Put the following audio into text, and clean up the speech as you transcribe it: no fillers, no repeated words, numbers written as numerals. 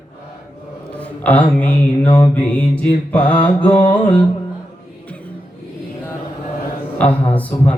আমি নবীজির পাগল। আহা, সুবহান।